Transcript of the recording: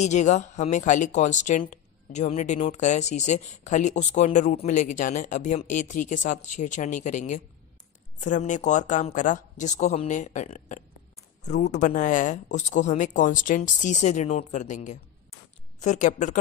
दीजिएगा, हमें खाली कांस्टेंट जो हमने डिनोट करा है सी से, खाली उसको अंडर रूट में लेके जाना है। अभी हम a3 के साथ छेड़छाड़ नहीं करेंगे। फिर हमने एक और काम करा, जिसको हमने रूट बनाया है उसको हमें कांस्टेंट सी से डिनोट कर देंगे। फिर केपलर का।